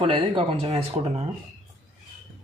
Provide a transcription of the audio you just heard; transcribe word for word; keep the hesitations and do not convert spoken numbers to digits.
లేదు, ఇంకా కొంచెం వేసుకుంటున్నాను.